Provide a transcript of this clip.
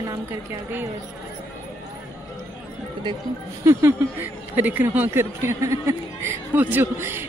प्रणाम करके आ गई और तो देखो परिक्रमा करके वो जो।